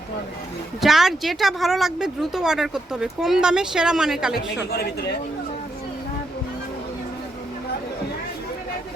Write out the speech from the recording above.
যার যেটা ভালো লাগবে দ্রুত অর্ডার করতে হবে। কম দামে সেরা মানের কালেকশন।